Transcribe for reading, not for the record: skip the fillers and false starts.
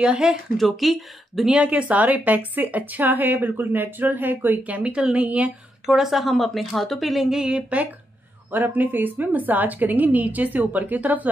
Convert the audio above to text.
है जो कि दुनिया के सारे पैक से अच्छा है, बिल्कुल नेचुरल है, कोई केमिकल नहीं है। थोड़ा सा हम अपने हाथों पे लेंगे ये पैक और अपने फेस में मसाज करेंगे नीचे से ऊपर की तरफ।